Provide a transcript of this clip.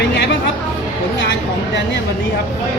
เป็นไงบ้างครับ ผลงานของแดเนียลวันนี้ครับ